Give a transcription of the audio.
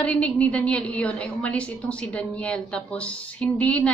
Narinig ni Daniel iyon ay umalis itong si Daniel, tapos hindi na